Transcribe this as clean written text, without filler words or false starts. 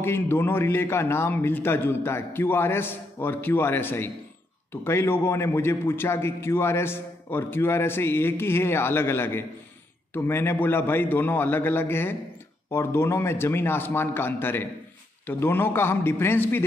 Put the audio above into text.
कि इन दोनों रिले का नाम मिलता जुलता है, QRS और QRSI। तो कई लोगों ने मुझे पूछा कि QRS और QRSI एक ही है या अलग अलग है। तो मैंने बोला भाई दोनों अलग अलग है और दोनों में ज़मीन आसमान का अंतर है। तो दोनों का हम डिफरेंस भी।